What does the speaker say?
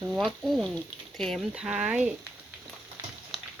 หัวกุ้งแถมท้าย